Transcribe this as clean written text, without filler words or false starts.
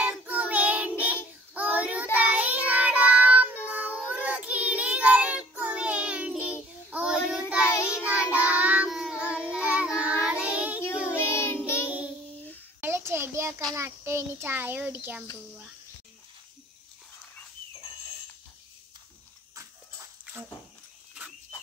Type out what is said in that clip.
വേണ്ടി ഒരു തൈ നടാം, 100 കിളികൾക്കു വേണ്ടി ഒരു തൈ നടാം, നല്ല നാളേക്കു വേണ്ടി. നല്ല ചെടിയൊക്കെ നട്ട് ഇനി ചായ കുടിക്കാൻ പോവാ.